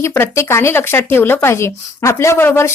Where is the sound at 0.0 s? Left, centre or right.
Left.